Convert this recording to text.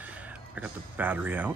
I got the battery out.